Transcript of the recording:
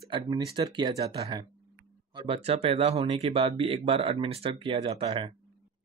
Administer किया जाता है और बच्चा पैदा होने के बाद भी एक बार एडमिनिस्टर किया जाता है।